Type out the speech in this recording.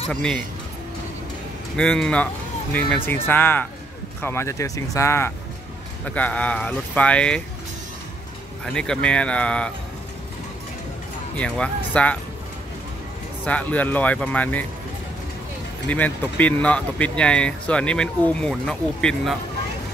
ສ່ຳນີ້ ໜຶ່ງເນາະ ໜຶ່ງແມ່ນຊິງຊ້າ ເຂົ້າມາຈະເຈີຊິງຊ້າ ແລ້ວກະລົດໄຟ. ອັນນີ້ກະແມ່ນອີ່ຫຍັງວະ ສະເລື່ອນລອຍປະມານນີ້. ອັນນີ້ແມ່ນໂຕປິ່ນເນາະ ໂຕປິ່ນໃຫຍ່. ສ່ວນອັນນີ້ແມ່ນອູ່ໝູນເນາະ ອູ່ປິ່ນເນາະ.